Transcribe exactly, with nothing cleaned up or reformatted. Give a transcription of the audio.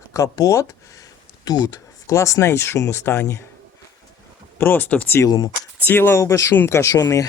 Капот тут в класнейшому стані. Просто в цілому. Ціла обезшумка, що не.